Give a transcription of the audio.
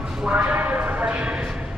Уважаемые пассажиры,